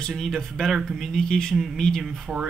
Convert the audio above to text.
A need of a better communication medium for